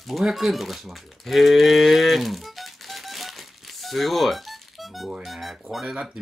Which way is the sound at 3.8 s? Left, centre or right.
Centre.